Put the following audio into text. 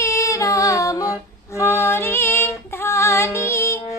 Ram Hare Dhani.